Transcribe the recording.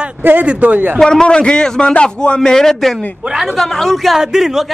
Eedi doonyaa. War muranka iyo ismaandhaafku waa meheradeenni. War canuga macluulka ha dilin.